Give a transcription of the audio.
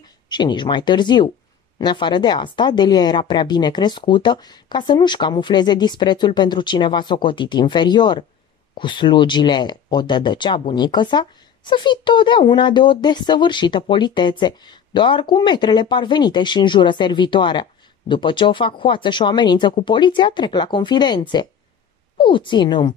și nici mai târziu. În afară de asta, Delia era prea bine crescută ca să nu-și camufleze disprețul pentru cineva socotit inferior. Cu slugile o dădăcea bunică-sa să fii totdeauna de o desăvârșită politețe, doar cu metrele parvenite și înjură servitoarea. După ce o fac hoață și o amenință cu poliția, trec la confidențe. Puțin îmi